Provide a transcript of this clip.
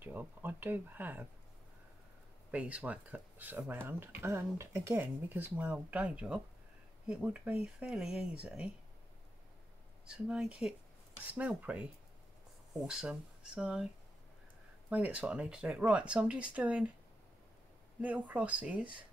Job, I do have beeswax around, and again, because of my old day job, it would be fairly easy to make it smell pretty awesome. So maybe that's what I need to do. Right, so I'm just doing little crosses.